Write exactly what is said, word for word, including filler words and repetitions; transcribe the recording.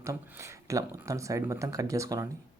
మొత్తం ఇట్లా మొత్తం సైడ్ మొత్తం కట్ చేసుకోవాలండి.